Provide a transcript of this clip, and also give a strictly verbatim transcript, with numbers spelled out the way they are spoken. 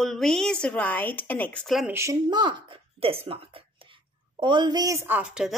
Always write an exclamation mark, this mark, always after the